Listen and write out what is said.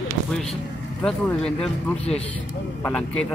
Pues trato de vender dulces, palanquetas.